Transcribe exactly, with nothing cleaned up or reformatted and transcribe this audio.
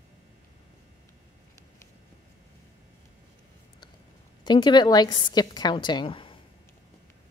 Think of it like skip counting.